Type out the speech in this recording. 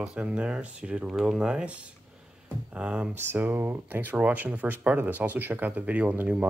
Both in there, seated real nice. So thanks for watching the first part of this. Also check out the video on the new